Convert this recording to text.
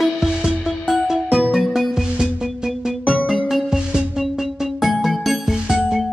(no speech)